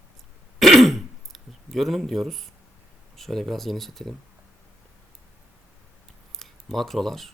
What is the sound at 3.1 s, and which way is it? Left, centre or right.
Speech, centre.